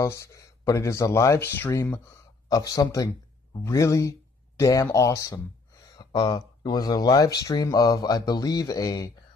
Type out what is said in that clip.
But it is a live stream of something really damn awesome. It was a live stream of, I believe, a